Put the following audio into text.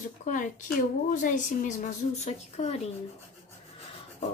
Cor aqui, eu vou usar esse mesmo azul, só que clarinho. Ó.